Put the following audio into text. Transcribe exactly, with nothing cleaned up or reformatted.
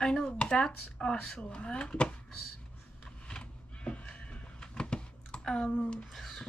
I know that's Ocelots. Um.